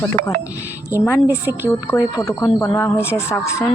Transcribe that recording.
ফটোখন ইমান বেছি কিউটকৈ ফটোখন বনোৱা হৈছে, চাওকচোন।